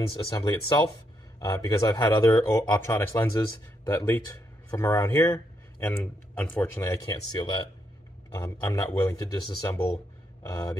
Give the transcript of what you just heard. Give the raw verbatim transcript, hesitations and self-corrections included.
Assembly itself, uh, because I've had other Optronics lenses that leaked from around here, and unfortunately I can't seal that. Um, I'm not willing to disassemble uh, the